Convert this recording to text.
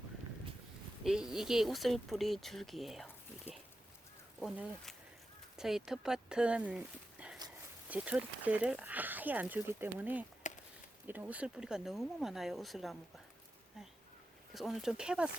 이게 우슬뿌리 줄기예요. 이게 오늘 저희 텃밭은 제초제를 아예 안 주기 때문에 이런 우슬뿌리가 너무 많아요. 우슬나무가. 그래서 오늘 좀 캐봤어요.